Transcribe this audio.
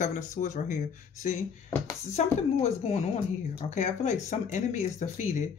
Seven of Swords right here. See, something more is going on here. Okay, I feel like some enemy is defeated.